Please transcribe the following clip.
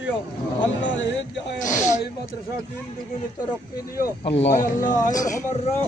আল্লাহ, এই আল্লাহ, এই মাদ্রাসার দিন দুগুনি তরক্কি দিও। আল্লাহ। আল্লাহ, আরহামার।